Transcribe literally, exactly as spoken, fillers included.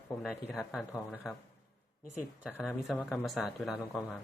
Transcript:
ผมนายธีรทัศน์ปานทองนะครับ นิสิตจากคณะวิศวกรรมศาสตร์จุฬาลงกรณ์มหา